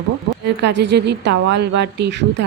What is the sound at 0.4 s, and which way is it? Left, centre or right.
A woman's voice, right.